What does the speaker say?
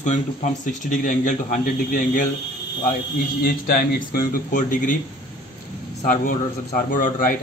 Going to from 60 degree angle to 100 degree angle. Each time it's going to 4 degree. Servo dot right.